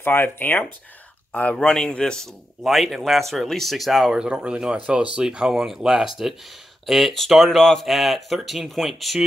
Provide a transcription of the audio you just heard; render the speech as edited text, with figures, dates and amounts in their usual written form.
5 amps. Running this light, it lasts for at least 6 hours. I don't really know, I fell asleep how long it lasted. It started off at 13.2.